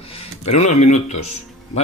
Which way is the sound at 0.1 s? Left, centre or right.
Left.